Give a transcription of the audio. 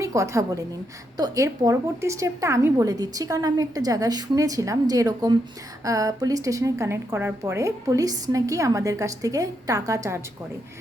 কথা বলে নিন। তো এর পরবর্তী স্টেপটা আমি বলে দিচ্ছি, কারণ আমি একটা জায়গায় শুনেছিলাম যে এরকম পুলিশ স্টেশনে কানেক্ট করার পরে পুলিশ নাকি আমাদের কাছ থেকে টাকা চার্জ করে।